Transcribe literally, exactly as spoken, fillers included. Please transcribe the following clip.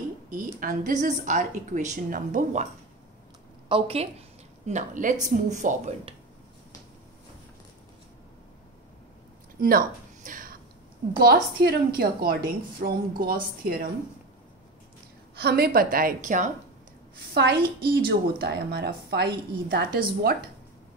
E, and this is our equation number one. Okay, now let's move forward. Now Gauss theorem के according, from Gauss theorem हमें पता है क्या, phi E जो होता है हमारा, phi E, that is what?